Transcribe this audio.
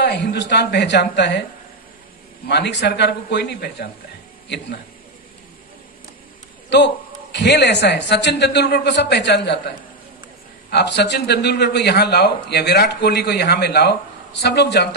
हिंदुस्तान पहचानता है, मानिक सरकार को कोई नहीं पहचानता है इतना। तो खेल ऐसा है, सचिन तेंदुलकर को सब पहचान जाता है। आप सचिन तेंदुलकर को यहां लाओ या विराट कोहली को यहां में लाओ, सब लोग जानता।